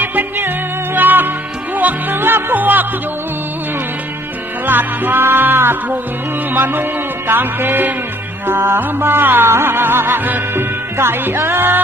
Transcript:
เป็นเหยื่อ พวกเสือพวกยุง สลัดผ้าถุงมานุ่งกางเกงขามา ไก่เอ้